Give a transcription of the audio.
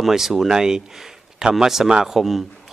มาสู่ใน ธรรมสมาคม